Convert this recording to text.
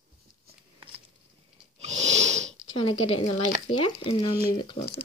Trying to get it in the light here, and I'll move it closer.